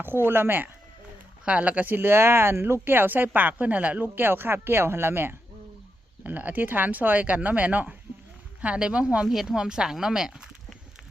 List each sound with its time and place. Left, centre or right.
0.0 s speech: right
1.5 s speech: centre; by 5.4 s right
6.2 s speech: right